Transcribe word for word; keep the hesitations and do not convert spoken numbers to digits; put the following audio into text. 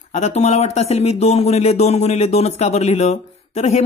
आता तुम्हाला वाटत असेल मी दोन गुणिले दोन गुणिले दोनच का बरं लिहिलं, तर हे.